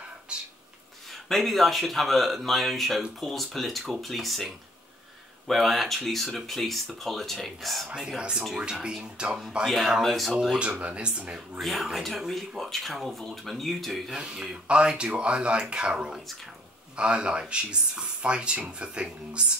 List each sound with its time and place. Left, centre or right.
0.3 s speech: centre
1.0 s speech: centre
5.5 s speech: centre
8.2 s speech: centre
10.0 s speech: centre
10.6 s speech: right
11.5 s speech: centre
14.1 s speech: centre